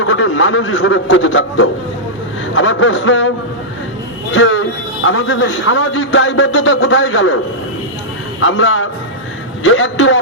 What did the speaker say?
কোটি মানুষই সুরক্ষিত থাকতো। আমার প্রশ্ন যে আমাদের সামাজিক দায়বদ্ধতা কোথায় গেল? আমরা যে একটি